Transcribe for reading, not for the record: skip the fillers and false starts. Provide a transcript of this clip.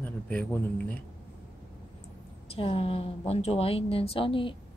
하나를 메고 눕네. 자, 먼저 와 있는 써니.